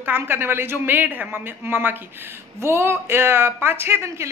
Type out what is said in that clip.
काम करने वाली जो मेड है ममा की, वो 5-6 दिन के लिए।